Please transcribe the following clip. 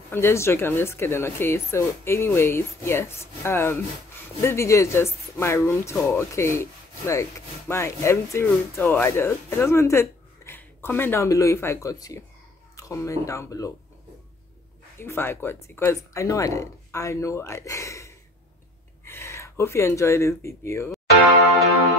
I'm just joking, I'm just kidding, okay? So anyways, yes, this video is just my room tour, okay? Like my empty room tour. I just wanted, comment down below if I got you. Comment down below if I got you, because I know I did. I know I did. Hope you enjoyed this video.